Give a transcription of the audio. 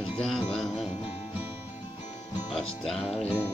Dávam a stále.